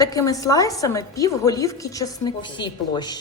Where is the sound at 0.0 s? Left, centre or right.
Centre.